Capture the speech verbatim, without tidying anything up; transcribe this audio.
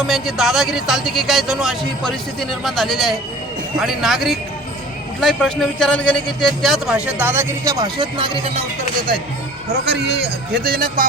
यांची दादागिरी चालते की काय जणू अशी परिस्थिती निर्माण झालेली आहे आणि नागरिक कुठलाही प्रश्न विचारायला गेले की ते त्याच भाषेत, दादागिरीच्या भाषेत नागरिकांना उत्तर देत आहेत. खरोखर ही खेदजनक बाब.